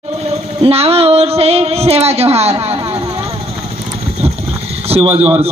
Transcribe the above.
नावा ओर से सेवा जोहार। सेवा जोहार।